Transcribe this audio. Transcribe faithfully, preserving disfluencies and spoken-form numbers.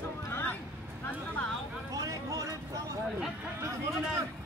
Đấy, làm như tao bảo. Vô đi, vô đi. Vô đi lên.